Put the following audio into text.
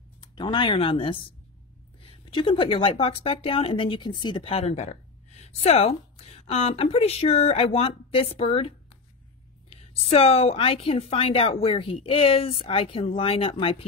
Don't iron on this. But you can put your light box back down and then you can see the pattern better. So I'm pretty sure I want this bird. So I can find out where he is. I can line up my